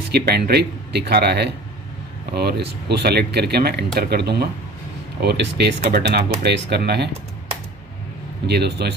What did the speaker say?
इसकी pen drive दिखा रहा है और इसको सेलेक्ट करके मैं एंटर कर दूंगा और स्पेस का बटन आपको प्रेस करना है। ये दोस्तों।